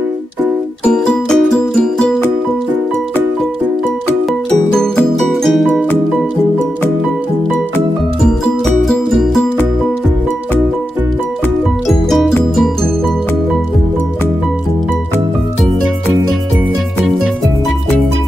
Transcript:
(no speech)